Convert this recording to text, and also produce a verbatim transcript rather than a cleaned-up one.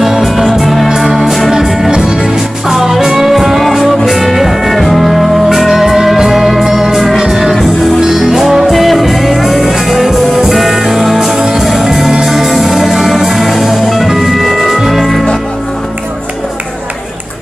I don't wanna be alone. Help me make it through the night.